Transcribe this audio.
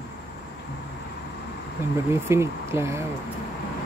เป็นแบบนี้ฟินิกแล้ว